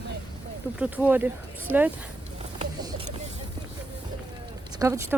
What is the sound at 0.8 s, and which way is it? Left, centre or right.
Speech, centre.